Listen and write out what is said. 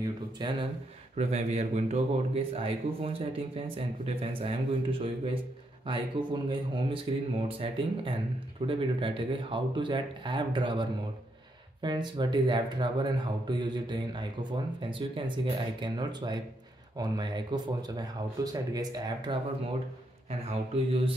YouTube channel. Today we are going to talk about guys iQOO phone setting friends, and today friends I am going to show you guys iQOO phone guys home screen mode setting, and today video title guys how to set app drawer mode. Friends, what is app drawer and how to use it in iQOO phone? Friends, you can see guys I cannot swipe on my iQOO phone, so how to set guys app drawer mode and how to use.